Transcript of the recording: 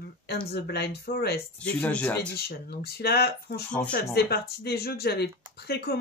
and the Blind Forest Definitive Edition. Donc celui-là, franchement, ça faisait partie des jeux que j'avais précommandé.